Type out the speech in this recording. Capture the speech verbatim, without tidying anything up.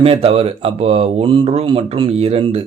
தவறு. அப்போ ஒன்று மற்றும் இரண்டு.